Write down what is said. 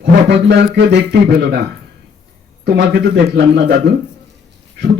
ভবা পাগলাকে দেখতেই পেল না। তোমাকে তো দেখলাম না দাদু, শুধু।